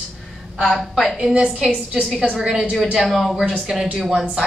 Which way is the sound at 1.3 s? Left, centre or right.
Centre.